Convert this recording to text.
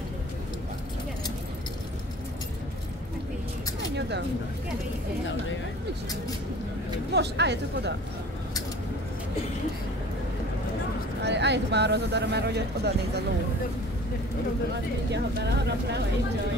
Menj oda! Most álljatok oda! Álljatok már arra az oldalra, mert hogy oda néz a ló.